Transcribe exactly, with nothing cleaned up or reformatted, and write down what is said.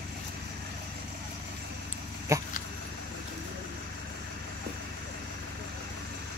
Ka.